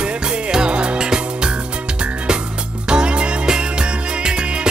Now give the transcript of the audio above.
Fear.